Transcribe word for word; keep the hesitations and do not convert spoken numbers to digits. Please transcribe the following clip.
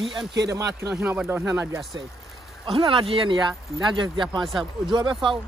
D M K the Mark no hena bɛda ɔhena n'adwe asɛe. Ɔhena n'adwe yɛ ne ya, n'adwe de apansam. Ojo ɔbɛfa wo.